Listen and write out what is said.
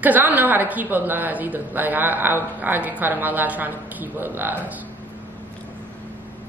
Cause I don't know how to keep up lies either. Like I get caught in my life trying to keep up lies.